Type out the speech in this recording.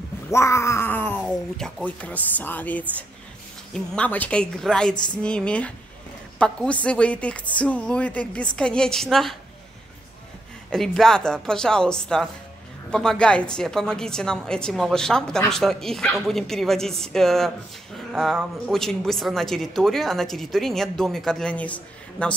Вау, такой красавец! И мамочка играет с ними, покусывает их, целует их бесконечно. Ребята, пожалуйста, помогите нам этим малышам, потому что их будем переводить очень быстро на территорию, а на территории нет домика для них. Нам.